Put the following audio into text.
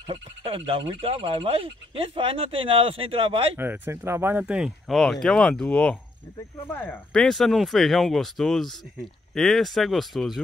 Dá muito trabalho, mas a gente faz, não tem nada sem trabalho. É, sem trabalho não tem. Ó, aqui é o andu, ó. A gente tem que trabalhar. Pensa num feijão gostoso. Esse é gostoso, viu?